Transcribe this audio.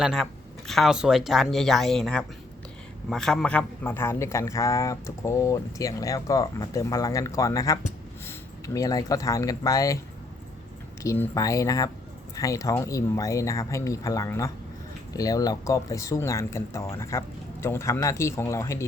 แล้วนะครับ ข้าวสวยจานใหญ่ๆนะครับ มาครับมาครับมาทานด้วยกันครับ ทุกคนเที่ยงแล้วก็มาเติมพลังกันก่อนนะครับ มีอะไรก็ทานกันไป กินไปนะครับ ให้ท้องอิ่มไว้นะครับ ให้มีพลังเนาะแล้วเราก็ไปสู้งานกันต่อนะครับ จงทำหน้าที่ของเราให้ดี